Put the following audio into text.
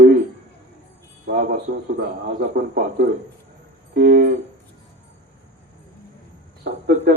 बाब असून सुद्धा आज आपण पाहतोय की सातत्यानं.